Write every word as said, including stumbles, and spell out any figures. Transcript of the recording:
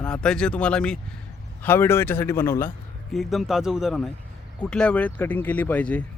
आणि आता जे तुम्हाला मी हा व्हिडिओ याच्यासाठी बनवला की एकदम ताजं उदाहरण आहे, कुठल्या वेळेत कटिंग केली पाहिजे.